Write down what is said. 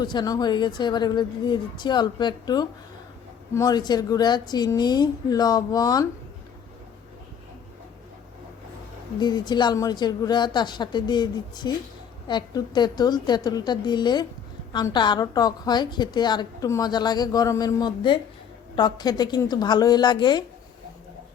কুচানো হয়ে গেছে। এবার এগুলো দিয়ে দিচ্ছি অল্প একটু মরিচের গুঁড়া, চিনি, লবণ দিয়ে দিচ্ছি, লাল মরিচের গুঁড়া, তার সাথে দিয়ে দিচ্ছি একটু তেঁতুল। তেঁতুলটা দিলে আমটা আরও টক হয়, খেতে আর একটু মজা লাগে। গরমের মধ্যে টক খেতে কিন্তু ভালোই লাগে।